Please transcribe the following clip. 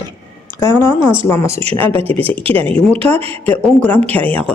Qayğanağın hazırlanması üçün əlbəttə bizə 2 dənə yumurta və 10 qram kərə yağı.